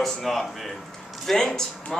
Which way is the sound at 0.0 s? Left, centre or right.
Centre.